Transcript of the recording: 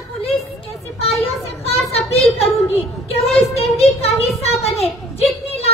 Police کے سپاہیوں سے خاص اپیل کروں گی کہ وہ اس تحریک کا حصہ بنے۔ جتنی۔